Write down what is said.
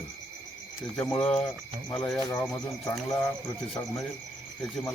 त्याच्यामुळं मला या गावामधून चांगला प्रतिसाद मिळेल याची मला.